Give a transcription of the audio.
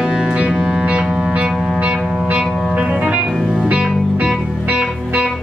(no speech)